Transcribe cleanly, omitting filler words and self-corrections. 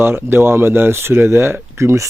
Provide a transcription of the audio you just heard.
Devam eden sürede Gümüş.